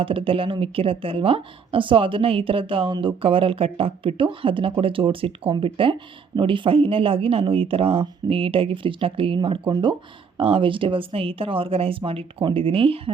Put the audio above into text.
ಆ ಥರದ್ದೆಲ್ಲನೂ ಮಿಕ್ಕಿರತ್ತೆ ಅಲ್ವಾ? ಸೊ ಅದನ್ನು ಈ ಥರದ ಒಂದು ಕವರಲ್ಲಿ ಕಟ್ಟಾಕ್ಬಿಟ್ಟು ಅದನ್ನು ಕೂಡ ಜೋಡಿಸಿಟ್ಕೊಂಡ್ಬಿಟ್ಟೆ. ನೋಡಿ, ಫೈನಲ್ ಆಗಿ ನಾನು ಈ ಥರ ನೀಟಾಗಿ ಫ್ರಿಜ್ನ ಕ್ಲೀನ್ ಮಾಡಿಕೊಂಡು ವೆಜಿಟೇಬಲ್ಸ್ನ ಈ ಥರ ಆರ್ಗನೈಸ್ ಮಾಡಿ ಇಟ್ಕೊಂಡಿದ್ದೀನಿ.